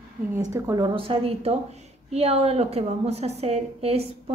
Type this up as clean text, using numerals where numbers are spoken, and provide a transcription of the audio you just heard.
En este color rosadito. Y ahora lo que vamos a hacer es